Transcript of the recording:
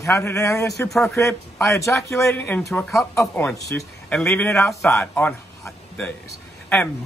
Encountered aliens who procreate by ejaculating into a cup of orange juice and leaving it outside on hot days. And